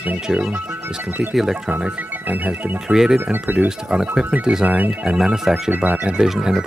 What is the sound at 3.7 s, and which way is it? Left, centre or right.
Speech, centre.